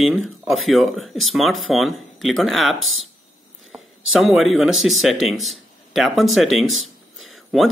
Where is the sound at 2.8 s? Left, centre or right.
Right.